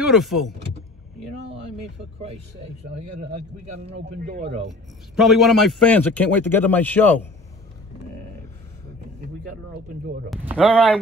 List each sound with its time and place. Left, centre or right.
0.0 s speech: centre
3.9 s speech: right
5.1 s a man's voice: centre
10.3 s a man's voice: centre